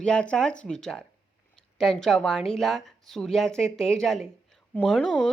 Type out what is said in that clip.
सूर्याचाच विचार. त्यांच्या वाणीला सूर्याचे तेज आले. म्हणून.